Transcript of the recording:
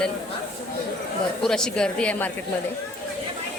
भरपूर अशी गर्दी आहे मार्केटमध्ये.